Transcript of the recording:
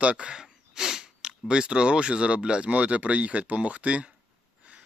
так швидко гроші заробляти, можете приїхати допомогти.